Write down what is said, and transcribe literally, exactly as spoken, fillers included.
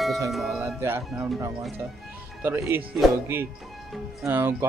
छैन होला, त्यो आफ्नो आफ्नो ठाउँमा छ। तर एसी हो कि।